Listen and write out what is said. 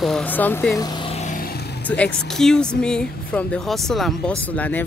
For something to excuse me from the hustle and bustle and everything.